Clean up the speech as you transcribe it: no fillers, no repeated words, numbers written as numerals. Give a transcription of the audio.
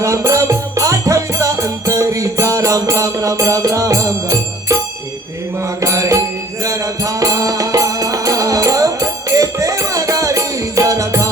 राम राम, आठविता अंतरीचा राम राम राम राम राम राम. येते माघारी जरा थांब, येते माघारी जरा.